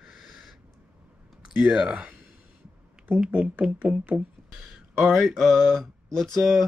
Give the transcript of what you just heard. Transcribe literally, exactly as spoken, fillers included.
Yeah. Boom, boom, boom, boom, boom. All right, uh, let's, uh,